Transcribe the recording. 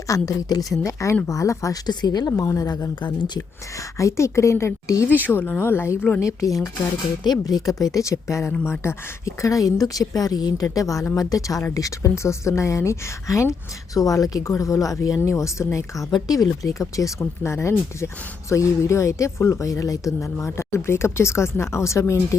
అందరికీ తెలిసిందే. అండ్ వాళ్ళ ఫస్ట్ సీరియల్ మౌనరాగం కాడ నుంచి. అయితే ఇక్కడ ఏంటంటే టీవీ షోలోనో లైవ్లోనే ప్రియాంక గారికి అయితే బ్రేకప్ అయితే చెప్పారనమాట. ఇక్కడ ఎందుకు చెప్పారు ఏంటంటే వాళ్ళ మధ్య చాలా డిస్టర్బెన్స్ వస్తున్నాయని అండ్ సో వాళ్ళకి గొడవలు అవి అన్నీ వస్తున్నాయి కాబట్టి వీళ్ళు బ్రేకప్ చేసుకుంటున్నారని. సో ఈ వీడియో అయితే ఫుల్ వైరల్ అవుతుందన్నమాట. బ్రేకప్ చేసుకోవాల్సిన అవసరం ఏంటి?